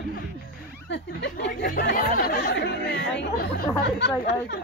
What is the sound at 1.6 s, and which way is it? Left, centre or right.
Speech, left.